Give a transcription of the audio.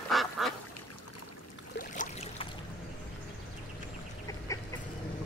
(no speech)